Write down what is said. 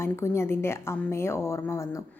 മാൻകുഞ്ഞ് അതിന്റെ അമ്മയെ ഓർമ്മ വന്നു.